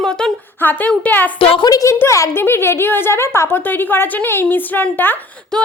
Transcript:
মতন হাতে উঠে আসছে, তখনই কিন্তু একদমই রেডি হয়ে যাবে পাঁপড় তৈরি করার জন্য এই মিশ্রণটা। তো।